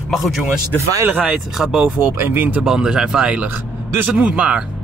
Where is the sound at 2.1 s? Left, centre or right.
Right.